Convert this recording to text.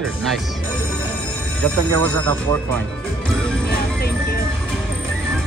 Nice. Good thing there wasn't a 4 coin. Yeah, thank you.